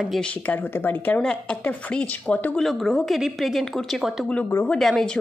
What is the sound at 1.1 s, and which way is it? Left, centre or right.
Speech, left.